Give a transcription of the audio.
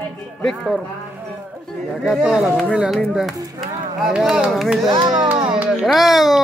Víctor. Y acá toda la familia linda. Allá la mamita. ¡Bravo!